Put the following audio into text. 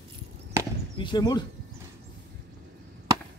पीछे मुड़।